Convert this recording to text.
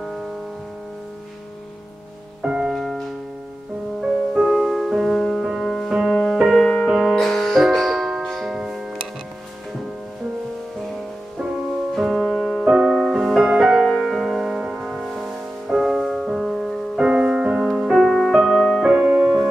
(no speech)